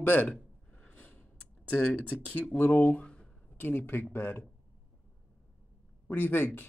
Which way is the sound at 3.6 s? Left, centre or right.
Left.